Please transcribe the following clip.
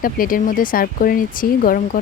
একটা প্লেটের মধ্যে সার্ভ করে নিচ্ছি গরম।